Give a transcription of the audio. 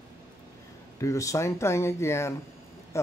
Do the same thing again.